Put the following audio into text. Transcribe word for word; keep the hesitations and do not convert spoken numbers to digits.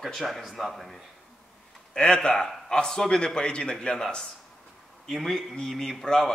Ткачами знатными. Это особенный поединок для нас. И мы не имеем права.